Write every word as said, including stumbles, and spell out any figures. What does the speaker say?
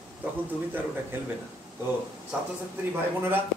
তখন তুমি তো আর ওটা খেলবে না। তো ছাত্রছাত্রী ভাই বোনেরা।